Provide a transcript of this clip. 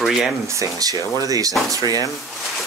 3M things here. What are these then? 3M?